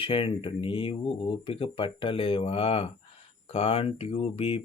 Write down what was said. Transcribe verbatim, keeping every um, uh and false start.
నీవు ఓపిక పట్టలేవా? Can't you be.